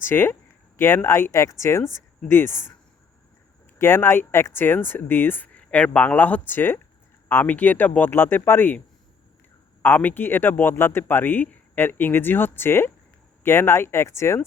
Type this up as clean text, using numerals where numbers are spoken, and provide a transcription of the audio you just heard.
Can I exchange this? Can I exchange this? এর বাংলা হচ্ছে, আমি কি এটা বদলাতে পারি? আমি কি এটা বদলাতে পারি? এর ইংরেজি হচ্ছে, can I exchange.